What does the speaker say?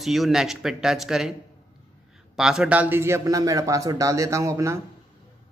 You next पे touch करें। Password डाल दीजिए अपना, मेरा पासवर्ड डाल देता हूँ अपना।